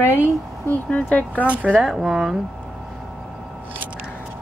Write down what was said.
Ready? He's not that gone for that long.